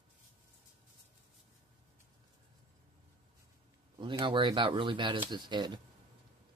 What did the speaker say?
One thing I worry about really bad is his head.